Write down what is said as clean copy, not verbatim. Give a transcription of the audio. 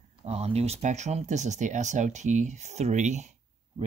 New Spectrum. This is the SLT3.